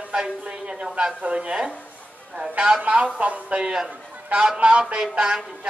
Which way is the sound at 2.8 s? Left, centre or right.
Right.